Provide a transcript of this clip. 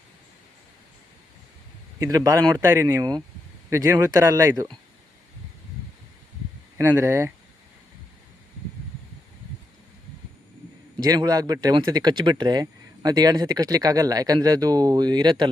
ಇದ್ರ ಬಾಲ ನೋಡ್ತಾ ಇರಿ ನೀವು, ಇದು ಜೇನು ಹುಳು ಥರ ಅಲ್ಲ ಇದು. ಏನಂದರೆ ಜೇನು ಹುಳು ಆಗಿಬಿಟ್ರೆ ಒಂದು ಸತಿ ಕಚ್ಚಿಬಿಟ್ರೆ ಮತ್ತು ಎರಡನೇ ಸತಿ ಕಚ್ಚಲಿಕ್ಕಾಗಲ್ಲ, ಯಾಕಂದರೆ ಅದು ಇರತ್ತಲ್ಲ.